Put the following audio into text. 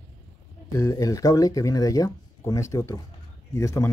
El cable que viene de allá con este otro. Y de esta manera.